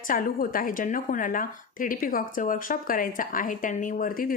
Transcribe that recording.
चालू होत आहे. ज्यांना कोणाला 3D पिकॉकचं वर्कशॉप करायचं आहे त्यांनी वरती.